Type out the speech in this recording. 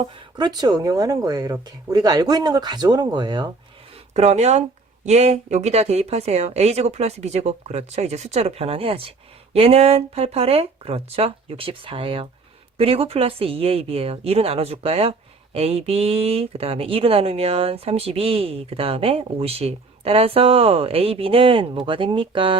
그렇죠. 응용하는 거예요. 이렇게. 우리가 알고 있는 걸 가져오는 거예요. 그러면 얘 여기다 대입하세요. a제곱 플러스 b제곱. 그렇죠. 이제 숫자로 변환해야지. 얘는 88에 그렇죠. 64예요. 그리고 플러스 2ab예요. 2로 나눠줄까요? ab 그 다음에 2로 나누면 32, 그 다음에 50. 따라서 ab는 뭐가 됩니까?